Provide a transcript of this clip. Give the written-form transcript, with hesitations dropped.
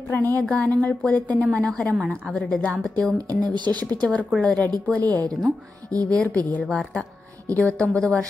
പ്രണയഗാനങ്ങൾ പോലെ തന്നെ മനോഹരമാണ് അവരുടെ ദാമ്പത്യവും എന്ന് വിശേഷിപ്പിച്ചവർക്കുള്ള ഒരടി പോലെയായിരുന്നു ഈ വേർപിരിയൽ വാർത്ത. 29 വർഷം.